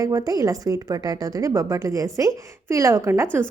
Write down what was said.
లేకపోతే ఇలా sweet potato తోటి బొబ్బట్లు చేసి ఫీల్ అవ్వకుండా చూసుకో.